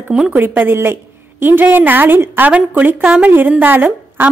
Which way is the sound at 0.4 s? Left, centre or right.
Right.